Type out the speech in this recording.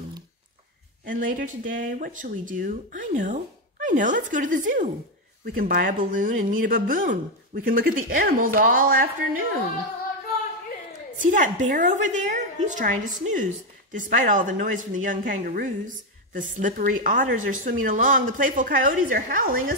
And later today, what shall we do? I know, let's go to the zoo. We can buy a balloon and meet a baboon. We can look at the animals all afternoon. See that bear over there? He's trying to snooze, despite all the noise from the young kangaroos. The slippery otters are swimming along. The playful coyotes are howling. A